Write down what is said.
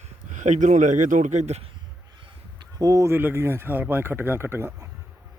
ایدھروں لے گئے توڑ کے ایدھر۔ اوہ اوہدے لگیاں چار پنج کھٹیاں کھٹیاں۔